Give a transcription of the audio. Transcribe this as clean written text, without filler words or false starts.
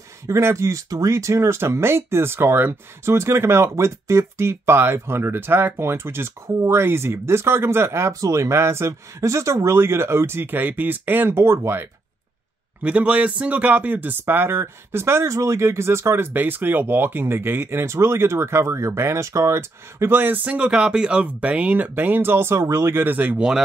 You're going to have to use 3 tuners to make this card, so it's going to come out with 5,500 attack points, which is crazy. This card comes out absolutely massive. It's just a really good OTK piece and board wipe. We then play a single copy of Dispater. Dispater is really good because this card is basically a walking negate, and it's really good to recover your banished cards. We play a single copy of Bane. Bane's also really good as a 1-of.